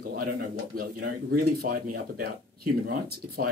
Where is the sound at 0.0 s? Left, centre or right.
Right.